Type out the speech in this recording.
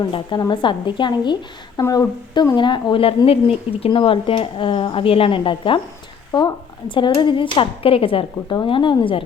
ഉണ്ടാക്കുക. നമ്മൾ സദ്യക്കാണെങ്കിൽ നമ്മൾ ഒട്ടും ഇങ്ങനെ ഉലർന്നിരുന്ന് ഇരിക്കുന്ന പോലത്തെ അവിയലാണ് ഉണ്ടാക്കുക. അപ്പോൾ ചിലവർ ഇതിൽ ശർക്കരയൊക്കെ ചേർക്കും കേട്ടോ, ഞാനതൊന്നും ചേർക്കില്ല.